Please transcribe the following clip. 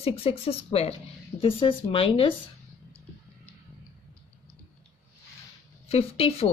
6x square. This is minus 54.